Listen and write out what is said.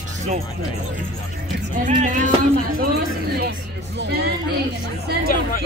So cool. And now, my lords and ladies, standing in the center.